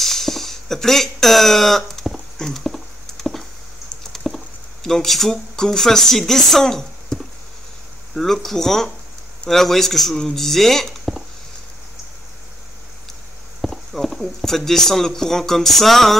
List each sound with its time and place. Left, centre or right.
0.0 s a sound: centre
2.3 s clip-clop: centre
3.3 s a sound: centre
4.1 s typing: centre
4.8 s speech: centre
13.6 s clip-clop: centre
14.2 s speech: centre